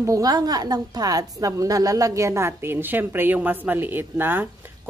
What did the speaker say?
Bunganga ng pots na nalalagyan natin, syempre yung mas maliit na.